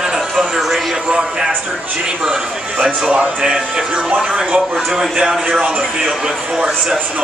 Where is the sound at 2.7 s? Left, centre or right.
Right.